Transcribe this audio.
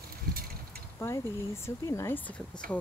Buy these. It would be nice if it was whole.